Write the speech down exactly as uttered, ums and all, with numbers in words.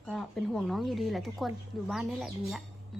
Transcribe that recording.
ก็เป็นห่วงน้องอยู่ดีแหละทุกคนอยู่บ้านนี่แหละดีละ